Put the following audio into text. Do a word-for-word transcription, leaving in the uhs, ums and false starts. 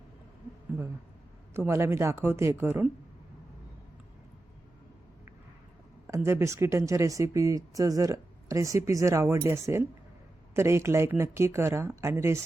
बघा, तुम्हाला मी दाखवते हे करून. आणि जर बिस्किटांच्या रेसिपीचं जर रेसिपी जर आवडली असेल तर एक लाईक नक्की करा आणि रेसिपी.